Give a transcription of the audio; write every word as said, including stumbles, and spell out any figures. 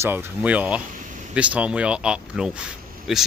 And we are, this time we are up north. This